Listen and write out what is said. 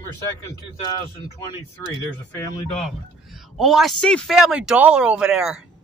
December 2nd, 2023. There's a Family Dollar. Oh, I see Family Dollar over there.